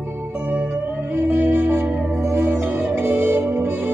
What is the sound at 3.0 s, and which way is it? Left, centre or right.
Music, right.